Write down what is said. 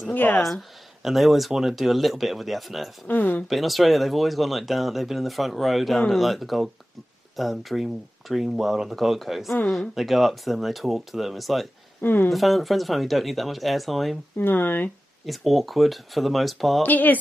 In the past. And they always want to do a little bit with the F&F. But in Australia, they've always gone like down. They've been in the front row down at like the Gold Dream World on the Gold Coast. They go up to them, they talk to them. It's like the friends and family don't need that much airtime. No. It's awkward for the most part. It is.